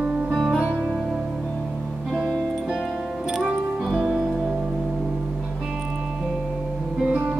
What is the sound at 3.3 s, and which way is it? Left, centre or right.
Music, centre.